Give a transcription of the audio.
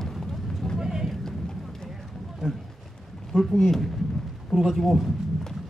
돌풍이 불어가지고.